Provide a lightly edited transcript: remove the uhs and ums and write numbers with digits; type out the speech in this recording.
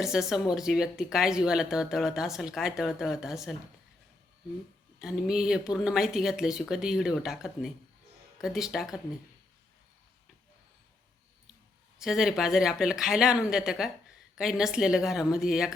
समोरची व्यक्ती काय जीवाला तळतळत असेल, काय तळतळत असेल. आणि मी हे पूर्ण माहिती घेतल्याशिवाय कधी व्हिडिओ टाकत नाही, कधीच टाकत नाही. शेजारी पाजारी आपल्याला खायला आणून देतं का काही नसलेलं घरामध्ये?